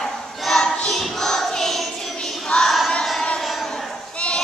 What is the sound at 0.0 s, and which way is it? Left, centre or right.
Child singing, centre.